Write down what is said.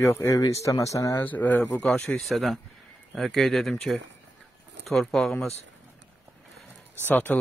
Yox, evi istəməsəniz, bu qarşı hissədən qeyd edim ki, torpağımız satılır.